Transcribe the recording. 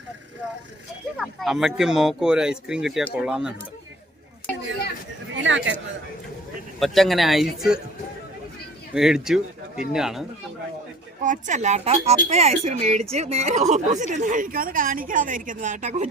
അമ്മയ്ക്കും മോക്കും ഒരു ഐസ്ക്രീം കിട്ടിയാൽ കൊള്ളാമെന്നുണ്ട്. കൊച്ചങ്ങനെ ഐസ് മേടിച്ചു തിന്നാണ്. കൊച്ചല്ല കേട്ടോ, അപ്പേ ഐസ്ക്രീം മേടിച്ച് നേരെ ഓപ്പോസിറ്റ് കഴിക്കും. അത് കാണിക്കാതെ ഇരിക്കുന്നതാ കേട്ടോ.